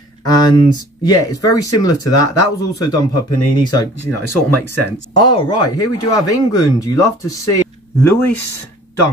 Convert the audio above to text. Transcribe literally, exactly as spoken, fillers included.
And yeah, it's very similar to that. That was also done by Panini, so, you know, it sort of makes sense. All right, here we do have England. You love to see Lewis Dunk.